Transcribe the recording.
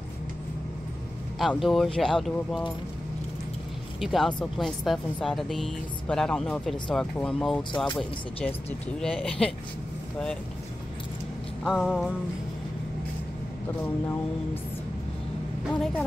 Outdoors, your outdoor wall. You can also plant stuff inside of these, but I don't know if it'll start growing mold, so I wouldn't suggest to do that. But little gnomes. Oh, they got